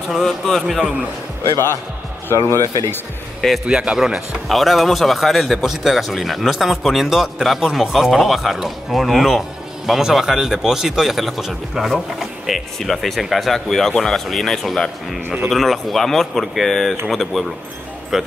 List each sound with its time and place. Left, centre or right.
0.1 s a man's voice: centre
2.4 s speech: left
3.3 s speech: centre
3.6 s speech: centre
4.5 s a man's voice: centre
12.2 s a sound: centre
12.7 s a man's voice: centre
15.2 s speech: right
15.5 s a man's voice: centre